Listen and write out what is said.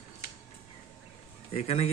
এখানে।